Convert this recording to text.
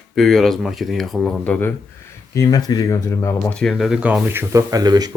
Böyük Araz marketin yaxınlığındadır. Qiymət video görüntülü məlumat yerindədir. Qanuni 2 otaq 55.